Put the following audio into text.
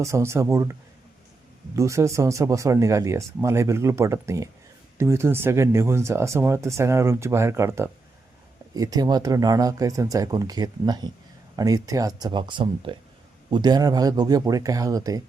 संसार मोडून दुसरा संसार बसवायला निघाली आहेस, मला हे बिलकुल पटत नाही आहे, तुम्ही इथून सगळे निघून जा, असं म्हणत ते सगळ्यांना रूमची बाहेर काढतात. इथे मात्र नाना काही त्यांचं ऐकून घेत नाही आणि इथे आजचा भाग संपतोय. उद्या येणाऱ्या भागात बघूया पुढे काय होतं ते.